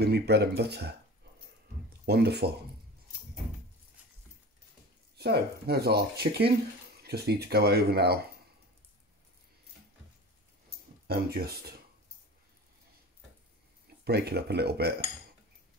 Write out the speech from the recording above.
With me bread and butter. Wonderful. So there's our chicken. Just need to go over now and just break it up a little bit.